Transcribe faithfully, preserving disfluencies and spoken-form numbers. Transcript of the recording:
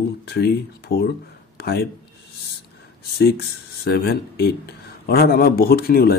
three four five six seven eight অৰ্থাৎ আমাৰ বহুতখিনি ওলাইছে।